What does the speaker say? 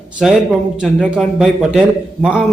શહેર પ્રમુખ ચંદ્રકાંતભાઈ પટેલ, મહા.